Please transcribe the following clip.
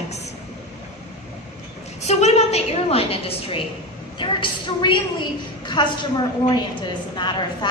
So what about the airline industry? They're extremely customer-oriented, as a matter of fact.